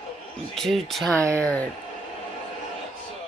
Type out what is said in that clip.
I'm too tired.